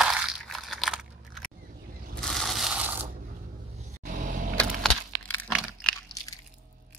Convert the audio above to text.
(no speech)